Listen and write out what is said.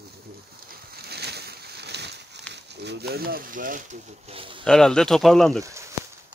Herhalde toparlandık.